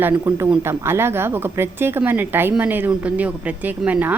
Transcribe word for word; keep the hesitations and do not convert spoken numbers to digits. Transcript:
అనుకుంటూ ఉంటాం. అలాగా ఒక ప్రత్యేకమైన టైం అనేది ఉంటుంది, ఒక ప్రత్యేకమైన.